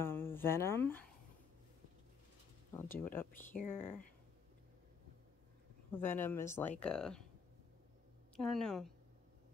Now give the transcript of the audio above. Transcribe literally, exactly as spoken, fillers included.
Um, Venom. I'll do it up here. Venom is like a, I don't know.